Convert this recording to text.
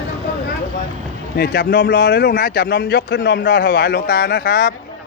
นี่จับนมรอเลยลูกนะ จับนมยกขึ้นนมรอถวายหลวงตานะครับ